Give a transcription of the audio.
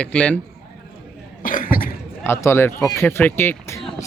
দেখলেন আতোয়ালের পক্ষে free kick.